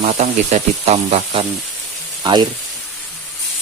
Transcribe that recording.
Matang bisa ditambahkan air.